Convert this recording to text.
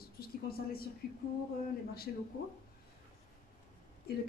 Tout ce qui concerne les circuits courts, les marchés locaux. Et le